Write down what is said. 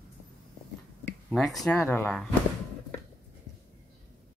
Nextnya adalah.